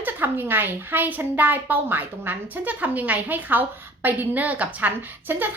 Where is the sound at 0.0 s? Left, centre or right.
Right.